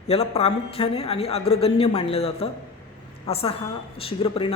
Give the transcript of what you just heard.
याला प्रामुख्याने आणि अग्रगण्य मानलं जातं. असा हा शीघ्र परिणाम.